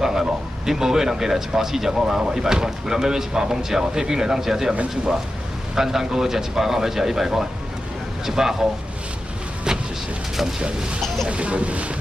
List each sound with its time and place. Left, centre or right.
0.0 s speech: centre
5.8 s speech: centre
9.7 s vehicle: centre
11.2 s speech: right